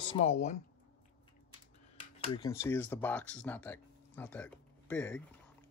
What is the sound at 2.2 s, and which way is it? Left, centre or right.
Speech, centre.